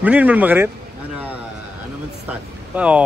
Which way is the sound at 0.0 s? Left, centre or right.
Centre.